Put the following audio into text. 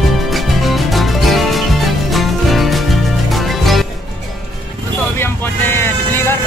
दोस्तों अभी हम पहुंचे हैं बिजली घर।